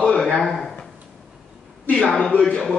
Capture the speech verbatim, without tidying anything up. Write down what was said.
Tôi ở nhà đi làm được mười triệu một.